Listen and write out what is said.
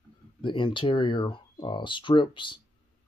The interior strips.